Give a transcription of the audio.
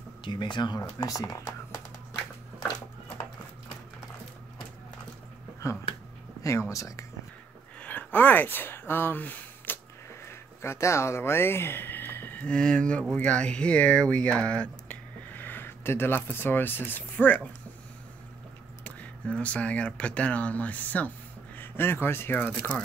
Do you make sound? Hold up, let me see. Huh. Hang on one second. Alright, got that out of the way. And what we got here, we got the Dilophosaurus's frill. And it looks like I gotta put that on myself. And of course, here are the cards.